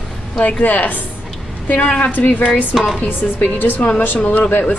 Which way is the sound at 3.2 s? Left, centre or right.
Left.